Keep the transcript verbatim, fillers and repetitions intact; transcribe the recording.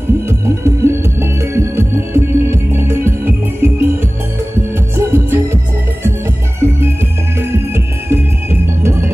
(no speech)